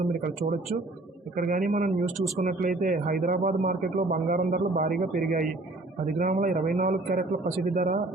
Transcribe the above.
మీరు ఇక్కడ చూడొచ్చు. ఇక్కడ కానీ మనం న్యూస్ చూసుకున్నట్లయితే హైదరాబాద్ మార్కెట్లో బంగారం ధరలు భారీగా పెరిగాయి. 10 గ్రాముల 24 క్యారెట్ల పసిడి ధర.